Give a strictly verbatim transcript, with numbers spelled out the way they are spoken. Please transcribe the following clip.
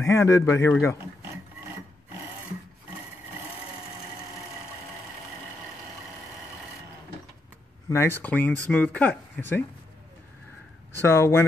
Handed, but here we go. Nice, clean, smooth cut, you see? So when